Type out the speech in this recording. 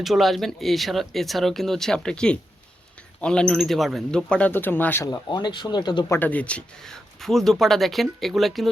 চলে আসবেন। এছাড়াও কিন্তু হচ্ছে আপনি কি অনলাইনেও নিতে পারবেন। দোপাট্টা তো হচ্ছে মাশাআল্লাহ অনেক সুন্দর একটা দোপাট্টা দিচ্ছি। ফুল দোপাট্টা দেখেন, এগুলো কিন্তু।